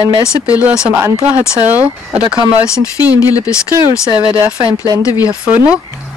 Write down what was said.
En masse billeder, som andre har taget, og der kommer også en fin lille beskrivelse af, hvad det er for en plante, vi har fundet.